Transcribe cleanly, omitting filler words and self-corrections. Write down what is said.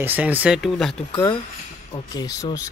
Sensor tu dah tukar. Okey, so.